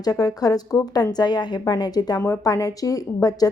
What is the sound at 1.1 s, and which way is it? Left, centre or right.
Speech, left.